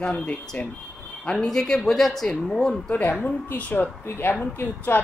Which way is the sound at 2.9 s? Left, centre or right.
Left.